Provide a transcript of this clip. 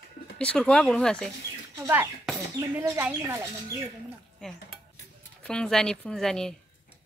बिस्कुटखौ आबौनो होआसै? होबाय, मोननैल' जायो मालाय, मोनब्रै होदोंमोन आं। ए फुंजानि फुंजानि।